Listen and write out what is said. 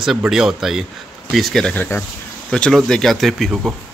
से बढ़िया होता है ये, पीस के रख रखा है। तो चलो दे के आते हैं पीहू को।